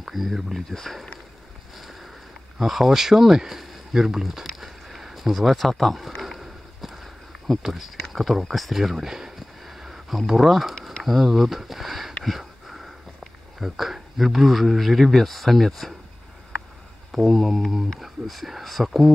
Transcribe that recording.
Верблюдец. А холощенный верблюд называется атан. Ну, то есть, которого кастрировали. А бура, вот, как верблюжий жеребец, самец. В полном соку.